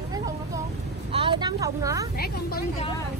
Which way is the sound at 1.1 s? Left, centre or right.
Centre.